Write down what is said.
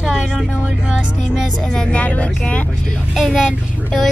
I don't know what her last name is, and then Natalie Grant, and then it was.